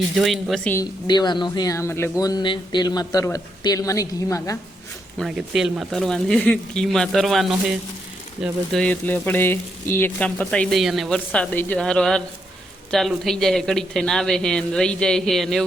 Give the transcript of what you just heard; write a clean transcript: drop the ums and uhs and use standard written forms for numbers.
જોઈને પછી દેવાનો હે આમ, એટલે ગોંદને તેલમાં તરવા, તેલમાં નહીં, ઘીમાં, કા હમણાં કે તેલમાં તરવાની, ઘીમાં તરવાનો હે જો બધો. એટલે આપણે એ એક કામ પતાવી દઈએ. અને વરસાદ જો હારો હાર ચાલુ થઈ જાય છે, ઘડીક થઈને આવે છે ને રહી જાય છે ને એવું.